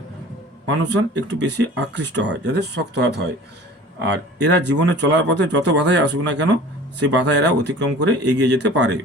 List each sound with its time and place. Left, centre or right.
0.7 s speech: right